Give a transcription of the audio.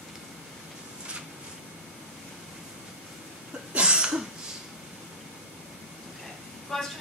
Okay. Question.